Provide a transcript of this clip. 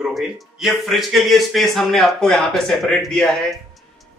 ये फ्रिज के लिए स्पेस हमने आपको यहाँ पे सेपरेट दिया है।